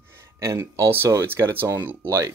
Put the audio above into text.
And also it's got its own light.